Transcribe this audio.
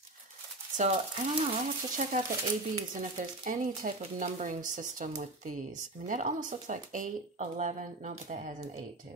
So I don't know. I have to check out the ABs and if there's any type of numbering system with these. I mean, that almost looks like 8, 11. No, but that has an 8 too.